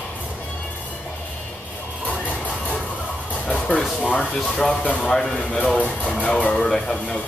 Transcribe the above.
That's pretty smart. Just drop them right in the middle of nowhere where they have no